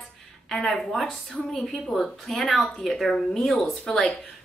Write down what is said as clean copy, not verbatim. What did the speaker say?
And I've watched so many people plan out their meals for like